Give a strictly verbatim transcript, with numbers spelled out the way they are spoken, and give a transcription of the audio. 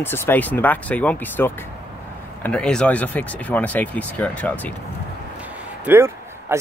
It's a space in the back so you won't be stuck, and there is ISOFIX if you want to safely secure a child seat. The boot, as